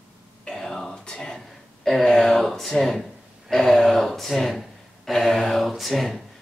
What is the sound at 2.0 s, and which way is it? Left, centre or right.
Speech, centre.